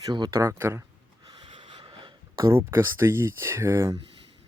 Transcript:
Цього трактора коробка стоїть.